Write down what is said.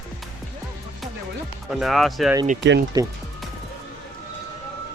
અને આ છે અહીંની કેન્ટીન.